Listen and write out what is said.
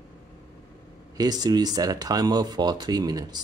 Hey Siri, set a timer for 3 minutes.